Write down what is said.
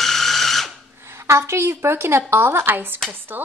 After you've broken up all the ice crystals,